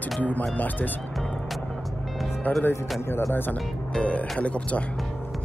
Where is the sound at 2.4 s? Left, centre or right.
Left.